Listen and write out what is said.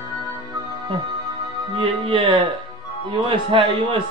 因为。